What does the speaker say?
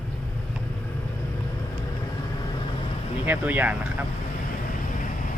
อันนี้แค่ตัวอย่างนะครับ